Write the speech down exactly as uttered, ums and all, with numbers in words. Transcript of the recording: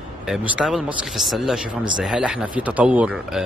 آه، مستقبل مصر في السلة شايفه عامل إزاي؟ هل إحنا في تطور؟